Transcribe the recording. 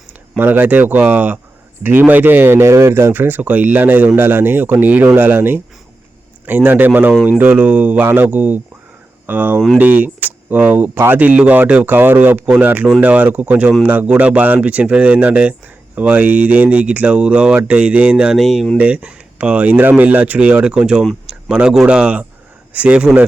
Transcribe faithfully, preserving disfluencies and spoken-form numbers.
మనకైతే ఒక డ్రీమ్ అయితే నెరవేరుతుంది ఫ్రెండ్స్. ఒక ఇల్లు అనేది ఉండాలని, ఒక నీడ ఉండాలని. ఏంటంటే మనం ఇన్ని రోజులు వానకు ఉండి పాత ఇల్లు కాబట్టి కవర్ కప్పుకొని అట్లా ఉండే వరకు కొంచెం నాకు కూడా బాధ అనిపించింది ఫ్రెండ్స్. ఏంటంటే ఇదేంది ఇట్లా ఉరవట్టే ఇదేంది అని ఉండే. ఇందిరమ్మ ఇల్లు వచ్చుడు కాబట్టి కొంచెం మనకు కూడా సేఫ్ ఉన్నది.